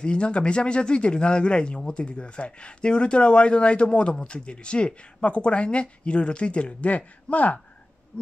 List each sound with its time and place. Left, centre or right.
0.0 s speech: centre